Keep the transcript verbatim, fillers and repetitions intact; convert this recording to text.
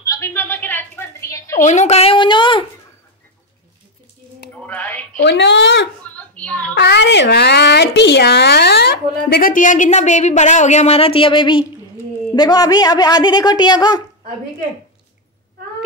अभी मामा की राखी बंध रही है। ओनू कहाँ है? ओनू ओनू, अरे वाह टिया, देखो टिया कितना बेबी बड़ा हो गया हमारा टिया बेबी। देखो अभी अभी आधी देखो टिया को। अभी के।